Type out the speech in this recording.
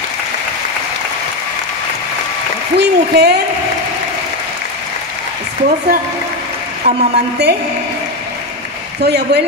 Fui mujer, esposa, amamanté, soy abuela.